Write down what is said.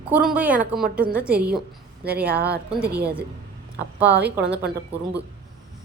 குறும்பு எனக்கு மட்டும்தான் தெரியும், வேறு யாருக்கும் தெரியாது. அப்பாவி குழந்தை பண்ணுற குறும்பு.